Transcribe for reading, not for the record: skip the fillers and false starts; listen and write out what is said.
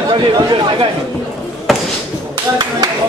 Ногами.